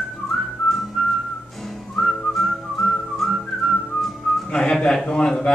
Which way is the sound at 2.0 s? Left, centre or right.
Centre.